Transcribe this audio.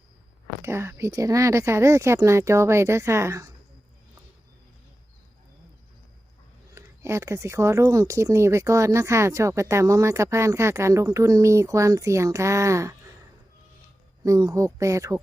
ค่ะ พิจารณาเด้อค่ะเด้อ แคปหน้าจอไว้เด้อค่ะ แอดกสิขอลงคลิปนี้ไว้ก่อนนะคะ ชอบก็ตาม บ่มักกะผ่านค่ะ การลงทุนมีความเสี่ยงค่ะ 1686